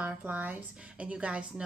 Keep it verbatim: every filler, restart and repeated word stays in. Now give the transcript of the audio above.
Fireflies, and you guys know.